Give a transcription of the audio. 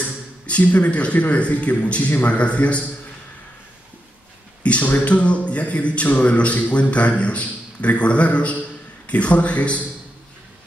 Simplemente os quiero decir que muchísimas gracias y sobre todo, ya que he dicho lo de los 50 años, recordaros que Forges